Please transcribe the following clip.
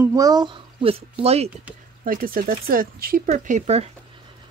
Well with light. Like I said, that's a cheaper paper.